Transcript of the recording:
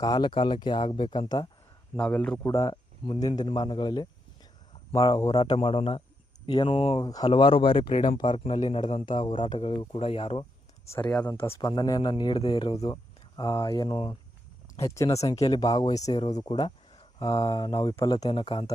ಕಾಲ ಕಾಲಕ್ಕೆ ಆಗಬೇಕಂತ ನಾವೆಲ್ಲರೂ ಕೂಡ ಮುಂದಿನ ದಿನಮಾನಗಳಲ್ಲಿ ಹೋರಾಟ ಮಾಡೋಣ. ಏನು ಹಲವಾರು ಬಾರಿ ಫ್ರೀಡಮ್ ಪಾರ್ಕ್ನಲ್ಲಿ ನಡೆದಂಥ ಹೋರಾಟಗಳಿಗೂ ಕೂಡ ಯಾರೂ ಸರಿಯಾದಂಥ ಸ್ಪಂದನೆಯನ್ನು ನೀಡದೇ ಇರೋದು, ಏನು ಹೆಚ್ಚಿನ ಸಂಖ್ಯೆಯಲ್ಲಿ ಭಾಗವಹಿಸದೇ ಇರೋದು ಕೂಡ ನಾವು ವಿಫಲತೆಯನ್ನು ಕಾಣ್ತಾ.